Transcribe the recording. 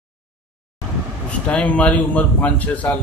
उस टाइम हमारी उम्र 5-6 साल।